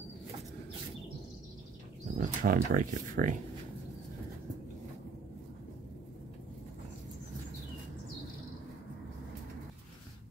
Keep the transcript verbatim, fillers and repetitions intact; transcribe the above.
I'm gonna try and break it free.